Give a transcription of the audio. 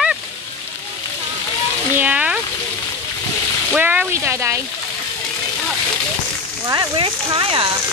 Yeah? Where are we, Dai Dai? What? Where's Kaya?